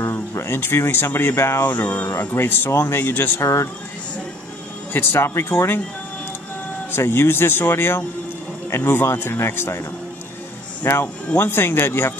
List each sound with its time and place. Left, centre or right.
0.1 s speech: left
1.7 s speech: left
2.0 s speech: left
4.9 s speech: left
6.9 s speech: left
10.8 s speech: left